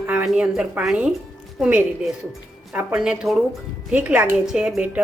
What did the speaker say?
આની અંદર પાણી ઉમેરી દઈશું. આપણને થોડુંક ઠીક લાગે છે બેટર.